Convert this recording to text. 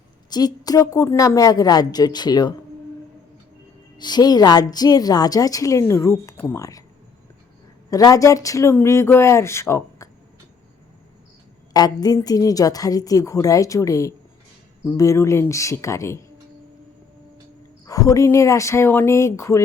চিত্রকূট নামে এক রাজ্য ছিল। সেই রাজ্যের রাজা ছিলেন রূপকুমার। রাজার ছিল মৃগয়ার শখ। একদিন তিনি যথারীতি ঘোড়ায় চড়ে বেরুলেন শিকারে। হরিণের আশায় অনেক।